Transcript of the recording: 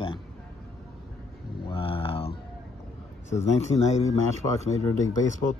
Wow. It says 1990 Matchbox Major League Baseball.